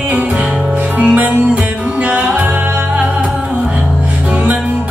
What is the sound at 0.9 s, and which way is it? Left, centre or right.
Music, right.